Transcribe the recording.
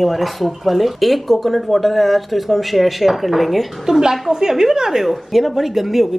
हमारे सूप वाले। एक कोकोनट वाटर है आज, तो इसको हम शेयर शेयर कर लेंगे। तुम ब्लैक कॉफी अभी बना रहे हो? ये ना बड़ी गंदी हो गई।